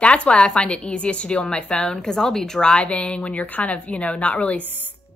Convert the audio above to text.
That's why I find it easiest to do on my phone, because I'll be driving when you're kind of, you know, not really